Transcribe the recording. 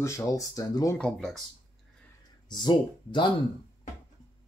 the Shell Standalone Complex. So, dann.